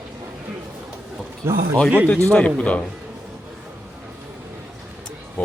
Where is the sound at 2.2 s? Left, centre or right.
Centre.